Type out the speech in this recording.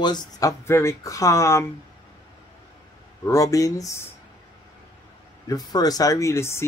Was a very calm Rubbinz. The first I really see